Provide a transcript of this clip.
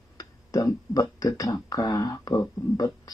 ទាំងបិទទិដ្ឋាការ បើបិទ។